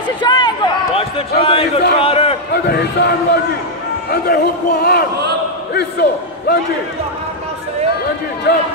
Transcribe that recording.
The triangle. Watch the triangle, Trotter. Under his arm, Lunge. Under hook one arm. Isso. Lunge. Lunge, jump.